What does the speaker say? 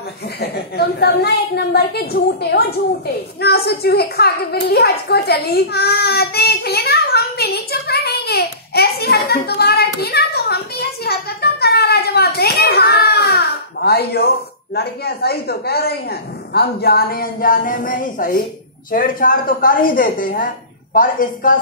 तुम सब ना एक नंबर के झूठे हो, झूठे। 900 चूहे खा के बिल्ली हज को चली। हाँ, देख लेना, अब हम भी नहीं चुप रहेंगे। ऐसी हरकत दोबारा की ना तो हम भी ऐसी हरकत का करारा जवाब देंगे। हाँ। भाइयों, लड़कियां सही तो कह रही हैं, हम जाने अनजाने में ही सही छेड़छाड़ तो कर ही देते हैं, पर इसका।